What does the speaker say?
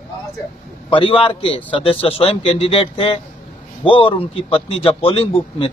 परिवार के सदस्य स्वयं कैंडिडेट थे, वो और उनकी पत्नी जब पोलिंग बूथ में।